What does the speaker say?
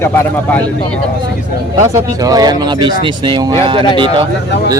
Para mapalo din kita. Sige, sir. Tapos sa TikTok. So ayan mga business na yung ano dito.